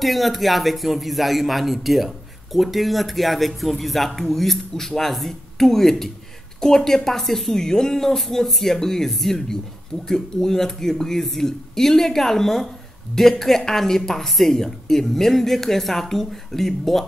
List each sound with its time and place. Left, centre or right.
0.0 s speech: centre